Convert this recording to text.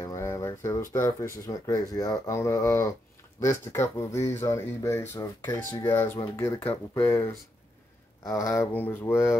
Man, like I said, those starfishes went crazy. I'm gonna list a couple of these on eBay, so in case you guys want to get a couple pairs, I'll have them as well.